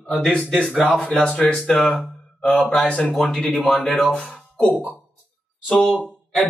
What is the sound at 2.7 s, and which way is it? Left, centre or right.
Speech, left.